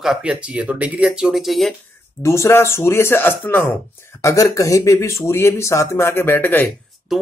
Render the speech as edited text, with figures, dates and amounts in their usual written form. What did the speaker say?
काफी अच्छी है। तो डिग्री अच्छी होनी चाहिए। दूसरा, सूर्य से अस्त ना हो। अगर कहीं पे भी सूर्य भी साथ में आके बैठ गए तो।